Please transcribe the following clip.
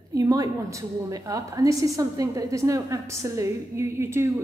You might want to warm it up, and this is something that there's no absolute, you do